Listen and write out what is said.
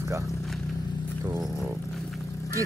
का। तो।